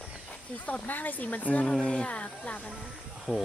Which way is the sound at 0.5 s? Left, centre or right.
Left.